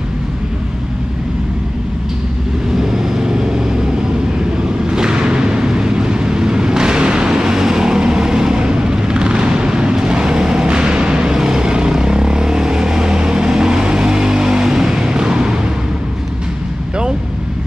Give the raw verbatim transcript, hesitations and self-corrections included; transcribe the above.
Então,